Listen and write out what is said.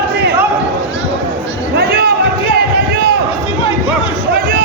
На нем, Окей, на нем! На нем!